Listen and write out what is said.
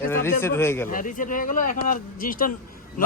Reset হয়ে গেল। হ্যাঁ, রিসেট হয়ে গেল। এখন আর জিনিসটা।